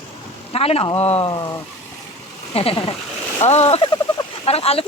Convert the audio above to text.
Naalo na, oh. Oh. Parang alon.